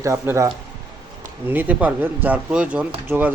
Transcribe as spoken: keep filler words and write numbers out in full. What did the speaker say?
এটা আপনারা নিতে পারবেন, যার প্রয়োজন যোগাযোগ।